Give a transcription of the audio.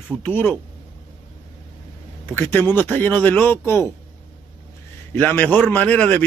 Futuro. Porque este mundo está lleno de locos. Y la mejor manera de